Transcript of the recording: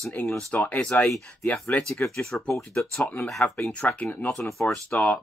And England star Eze. The Athletic have just reported that Tottenham have been tracking Nottingham Forest star